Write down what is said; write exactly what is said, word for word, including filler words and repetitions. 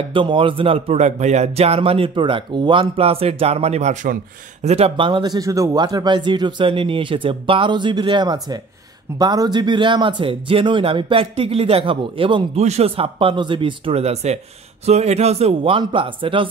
একদম original product ভাইয়া, জার্মানির প্রোডাক্ট, ওয়ান প্লাসের জার্মানি ভার্সন, যেটা বাংলাদেশে শুধু ওয়াটার প্রাইস ইউটিউব চ্যানেলে নিয়ে এসেছে। বারো জিবি র্যাম আছে, বারো জিবি র্যাম আছে, জেনুইন, আমি প্র্যাকটিক্যালি দেখাবো, এবং দুইশো ছাপ্পান্ন জিবি স্টোরেজ আছে। সো এটা হচ্ছে ওয়ান প্লাস, এটা হচ্ছে।